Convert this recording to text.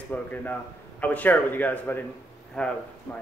Facebook, and I would share it with you guys if I didn't have my